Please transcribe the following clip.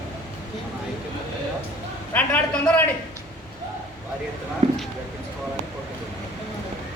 మన ఐక్యమత్యంగా రండి రండి, తొందర రండి. భారీ ఎత్తున జరిపించుకోవాలని కోరుకుంటున్నాను.